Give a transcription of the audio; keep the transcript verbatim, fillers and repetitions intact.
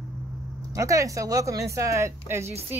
Okay, so welcome inside. As you see,